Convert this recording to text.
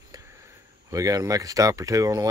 We got to make a stop or two on the way.